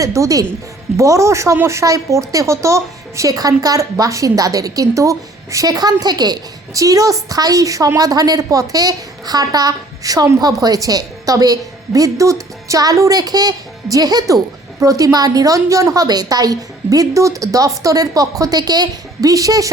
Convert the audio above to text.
দুদিন বড় সমস্যায় পড়তে হতো সেখানকার বাসিন্দাদের, কিন্তু সেখান থেকে চিরস্থায়ী সমাধানের পথে হাঁটা সম্ভব হয়েছে। তবে বিদ্যুৎ চালু রেখে যেহেতু প্রতিমা নিরঞ্জন হবে, তাই বিদ্যুৎ দফতরের পক্ষ থেকে বিশেষ।